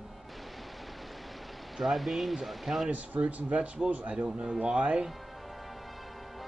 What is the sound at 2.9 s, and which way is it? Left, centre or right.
Speech, right.